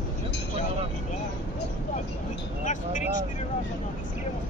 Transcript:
Сначала туда. Нас 3-4 раза надо слева.